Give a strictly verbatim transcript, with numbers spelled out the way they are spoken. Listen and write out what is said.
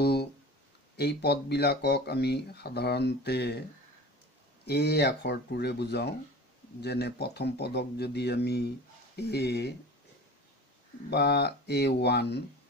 এই পদবিলাকক আমি সাধাৰণতে এ আখৰটোৰে বুজাওঁ। যেনে প্ৰথম পদক যদি আমি এ বা এ ওৱান।